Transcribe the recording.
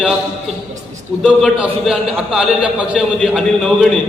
उद्धव गट असू द्या आणि आता आलेल्या पक्षामध्ये अनिल नवगणे.